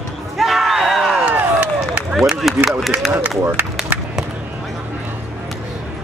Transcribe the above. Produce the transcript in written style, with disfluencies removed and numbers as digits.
What did he do that with his hat for?